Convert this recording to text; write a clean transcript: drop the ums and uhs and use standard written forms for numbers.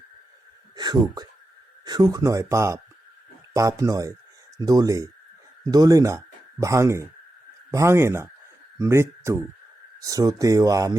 সুখ, সুখ নয় পাপ, পাপ নয় দোলে, দোলে না ভাঙে, ভাঙে না মৃত্যু। স্রোতেও আমি।